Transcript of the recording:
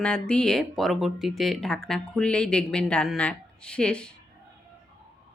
দিয়ে পরবর্তীতে ঢাকনা খুললেই দেখবেন রান্না শেষ।